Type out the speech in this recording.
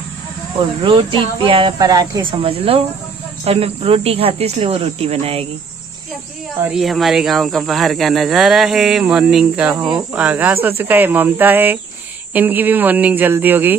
और रोटी प्यारा पराठे समझ लो, पर मैं रोटी खाती इसलिए वो रोटी बनाएगी। और ये हमारे गांव का बाहर का नज़ारा है। मॉर्निंग का हो आगाज हो चुका है। ममता है, इनकी भी मॉर्निंग जल्दी हो गई।